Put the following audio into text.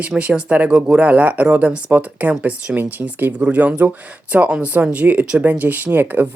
Się starego górala rodem spod Kępy Strzemięcińskiej w Grudziądzu, co on sądzi, czy będzie śnieg w